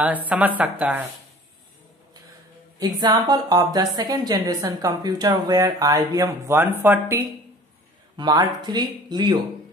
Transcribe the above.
समझ सकता है। Example of the second generation computer were IBM 140, Mark III, Leo.